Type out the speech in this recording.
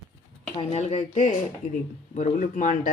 ఫైనల్గా అయితే ఇది బొరుగులు ఉప్మా అంటారు.